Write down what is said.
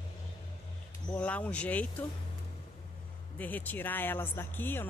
Bolar um jeito de retirar elas daqui. Eu